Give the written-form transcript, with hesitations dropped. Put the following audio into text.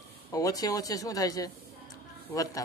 ઓછે ઓછે શું થાય છે? વત્તા.